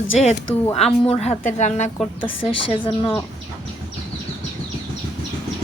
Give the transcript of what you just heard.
যেহেতু আম্মুর হাতে রান্না করতেছে সেজন্য।